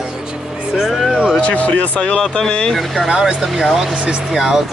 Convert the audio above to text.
Noite Fria saiu lá também. No canal, nós estamos em alta, sexta em alta.